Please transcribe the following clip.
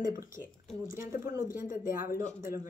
Porque nutriente por nutriente te hablo de los